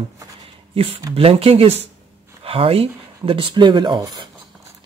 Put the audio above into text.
If blanking is high, the display will off.